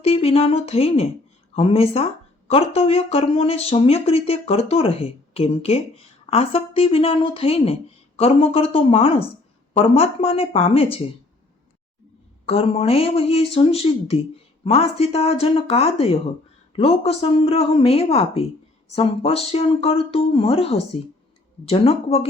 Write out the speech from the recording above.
વિનાનો થઈને હંમેશા કર્તવ્ય કર્મોને સમ્યક રીતે કરતો રહે, કેમ કે આસક્તિ વિનાનો થઈને કર્મ કરતો માણસ પરમાત્માને પામે છે. કર્મણૈવ હિ સંસિદ્ધિ મા સ્થિતા જનકાદયઃ લોકસંગ્રહમેવાપી સંપશ્યન કર્તુમર્હસી. જનક વગેરે.